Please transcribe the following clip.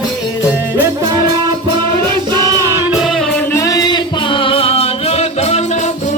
એ તારા પરસાનો નહીં પાર.